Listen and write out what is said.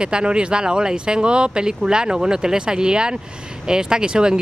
Hori ez dala hola izango, pelikulan, o bueno, telesailean, ez dakit zeuen.